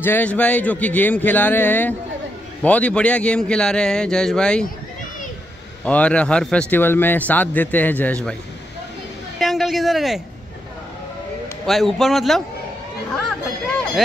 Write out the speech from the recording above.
जयेश भाई जो कि गेम खिला रहे हैं, बहुत ही बढ़िया गेम खिला रहे हैं जयेश भाई, और हर फेस्टिवल में साथ देते हैं जयेश भाई। अंकल किधर गए भाई? ऊपर मतलब?